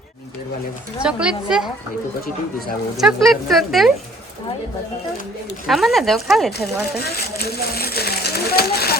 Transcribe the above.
Chocolate છે. એ તો પછી તું દિશા. ચોકલેટ છે તેવી. આમાં ના દઉં, ખાલી થઈ તો.